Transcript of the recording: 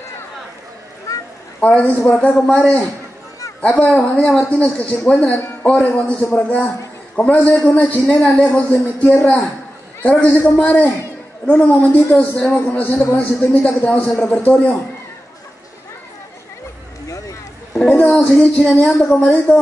Ahora dice por acá, compadre. Ahí para la familia Martínez que se encuentra en Oregon, dice por acá. Complace con una chilena lejos de mi tierra. Claro que sí, compadre. En unos momentitos estaremos complaciendo con ese temita que tenemos en el repertorio. Entonces vamos a seguir chileneando, compadrito.